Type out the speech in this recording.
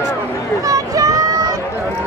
Come on, John!